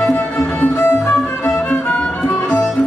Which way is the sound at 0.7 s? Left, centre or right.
Left.